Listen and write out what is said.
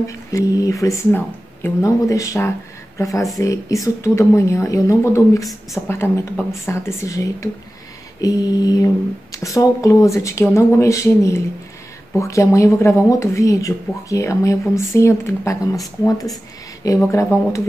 E falei assim, não, eu não vou deixar pra fazer isso tudo amanhã, eu não vou dormir com esse apartamento bagunçado desse jeito. E só o closet que eu não vou mexer nele, porque amanhã eu vou gravar um outro vídeo, porque amanhã eu vou no centro, tenho que pagar umas contas, eu vou gravar um outro vídeo.